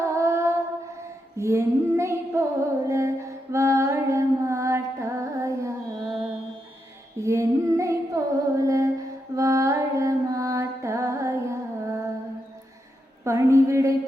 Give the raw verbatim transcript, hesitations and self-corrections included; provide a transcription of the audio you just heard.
என்னை போல வாழ மாட்டாயா? என்னை போல வாழ மாட்டாயா? பணிவிடை.